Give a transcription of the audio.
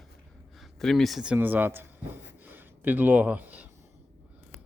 3 місяці назад. Підлога.